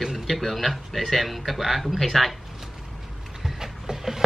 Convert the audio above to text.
Kiểm định chất lượng nữa để xem kết quả đúng hay sai.